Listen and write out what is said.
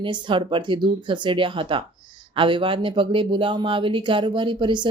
સ્થળ પરથી દૂર ખસેડ્યા હતા. આ વિવાદને પગલે બોલાવવામાં આવેલી કારોબારી પરિષદ.